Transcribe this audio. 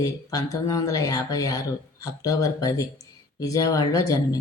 1956 October 10 విజయవాడలో జన్మించారు.